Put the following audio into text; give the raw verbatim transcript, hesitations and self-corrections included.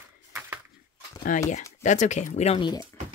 Uh, yeah, that's okay. We don't need it.